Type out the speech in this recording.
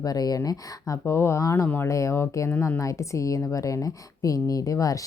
പറയാണ്. അപ്പോൾ ആണോ മോളെ, ഓക്കെ, എന്നാൽ നന്നായിട്ട് ചെയ്യുമെന്ന് പറയാണ്. പിന്നീട് വർഷ.